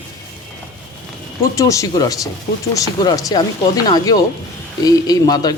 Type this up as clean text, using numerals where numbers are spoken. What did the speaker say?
প্রচুর শিকড় আসছে, প্রচুর শিকড় আসছে। আমি কদিন আগেও এই মাদার।